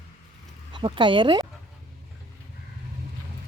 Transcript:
അപ്പോൾ കയറ്.